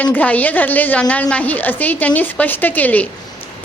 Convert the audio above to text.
ग्राह्य धरले जाणार नाही, असेही त्यांनी स्पष्ट केले.